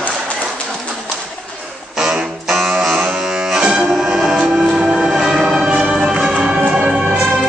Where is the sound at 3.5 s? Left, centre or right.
Centre.